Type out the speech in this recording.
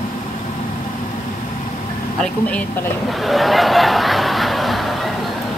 Aray ko, mainit pala yun.